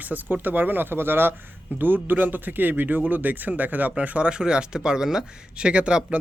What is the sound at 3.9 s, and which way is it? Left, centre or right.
Speech, right.